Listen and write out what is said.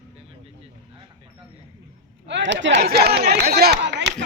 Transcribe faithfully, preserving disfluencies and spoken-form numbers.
నచ్చిరా.